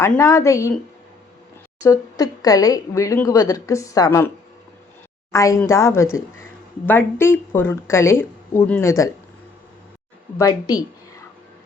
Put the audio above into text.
அனாதையின் சொத்துக்களை விழுங்குவதற்கு சமம். ஐந்தாவது, வட்டி பொருட்களை உண்ணுதல். வட்டி.